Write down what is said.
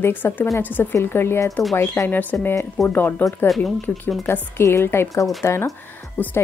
देख सकते हो मैंने अच्छे से फिल कर लिया है। तो वाइट लाइनर से मैं वो डॉट डॉट कर रही हूँ क्योंकि उनका स्केल टाइप का होता है ना, उस टाइप।